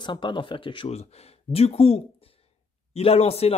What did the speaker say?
Sympa d'en faire quelque chose. Du coup, il a lancé.